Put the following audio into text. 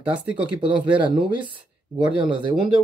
Fantástico, aquí podemos ver a Anubis, Guardian of the Underworld.